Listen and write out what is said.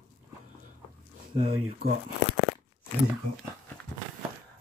So you've got.